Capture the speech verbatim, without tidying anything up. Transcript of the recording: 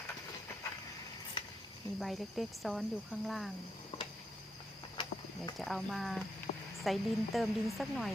มีใบเล็กๆซ้อนอยู่ข้างล่าง เดี๋ยวจะเอามาใส่ดินเติมดินสักหน่อย